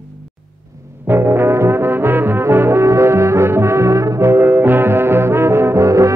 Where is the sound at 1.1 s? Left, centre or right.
Right.